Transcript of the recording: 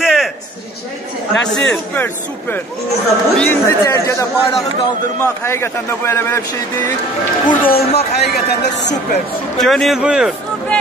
Nəsir. Super, super. Birinci cərgədə bayrağı qaldırmaq həqiqətən də bu elə belə bir şey deyil. Burada olmaq həqiqətən də super, super. Gönül buyur.